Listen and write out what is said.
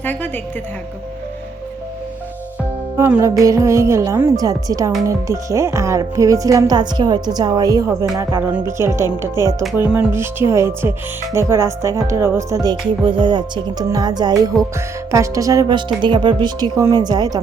থাকো, দেখতে থাকো। আমরা বের হয়ে গেলাম, যাচ্ছি টাউনের দিকে। আর ভেবেছিলাম তো আজকে হয়তো যাওয়াই হবে না, কারণ বিকেল টাইমটাতে এত পরিমাণ বৃষ্টি হয়েছে। দেখো রাস্তাঘাটের অবস্থা দেখেই বোঝা যাচ্ছে, কিন্তু না যাই হোক 5টা 5:30টার দিকে আবার বৃষ্টি কমে যায়। তো।